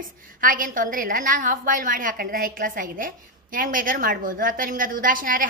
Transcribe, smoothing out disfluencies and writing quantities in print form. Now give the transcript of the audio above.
ಹಾಗೇನು ತೊಂದರೆ ಇಲ್ಲ. ನಾನು ಹಾಫ್ ಬಾಯ್ಲ್ ಮಾಡಿ ಹಾಕೊಂಡಿದ್ದೆ, ಹೈ ಕ್ಲಾಸ್ ಆಗಿದೆ. ಹೆಂಗೆ ಬೇಕಾದ್ರೂ ಮಾಡ್ಬೋದು. ಅಥವಾ ನಿಮ್ಗೆ ಅದು ಉದಾಸೀನಾರೆ.